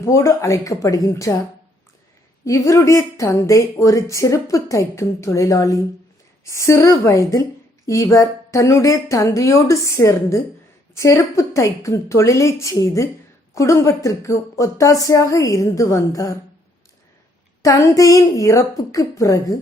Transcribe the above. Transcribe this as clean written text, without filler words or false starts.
அன்போடு அழைக்கப்படுகின்றார். இவருடைய தந்தை ஒரு செருப்பு தைக்கும் தொழிலாளி. சிறு வயதில் இவர் தன்னுடைய தந்தையோடு சேர்ந்து செருப்பு தைக்கும் தொழிலை செய்து குடும்பத்திற்கு ஒத்தாசையாக இருந்து வந்தார். தந்தையின் இறப்புக்கு பிறகு.